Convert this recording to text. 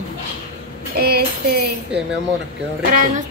Bien, mi amor, quedó rico.